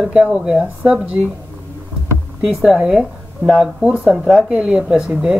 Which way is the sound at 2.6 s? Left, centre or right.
Centre.